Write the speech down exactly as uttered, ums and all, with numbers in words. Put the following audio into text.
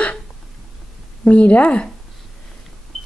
Mira.